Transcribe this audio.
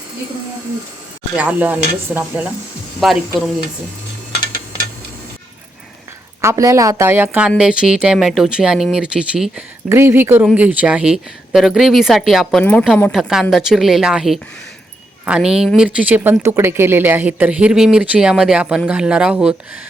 हे आलं आणि लसूण आपल्याला बारीक करून घ्यायचं. आपल्याला आता या कांद्याची, टॅमॅटोची आणि मिरचीची ग्रेव्ही करून घ्यायची आहे. तर ग्रेव्हीसाठी आपण मोठा मोठा कांदा चिरलेला आहे आणि मिरचीचे पण तुकडे केलेले आहेत. तर हिरवी मिरची यामध्ये आपण घालणार आहोत.